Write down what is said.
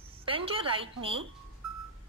Bend your right knee.